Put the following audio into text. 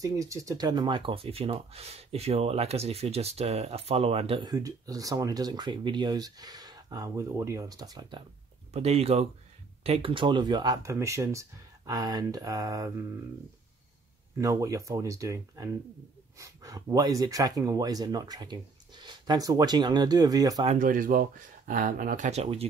Thing is just to turn the mic off if you're like I said, if you're just a follower and someone who doesn't create videos with audio and stuff like that. But there you go. Take control of your app permissions and know what your phone is doing and what is it tracking and what is it not tracking. Thanks for watching. I'm going to do a video for Android as well, and I'll catch up with you.